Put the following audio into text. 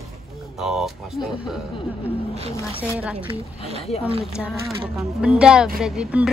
Ketok, maksudnya ngoten. Iki masih lagi membicarakan bendal berarti.